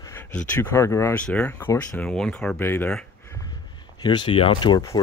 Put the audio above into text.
There's a two-car garage there, of course, and a one-car bay there. Here's the outdoor porch.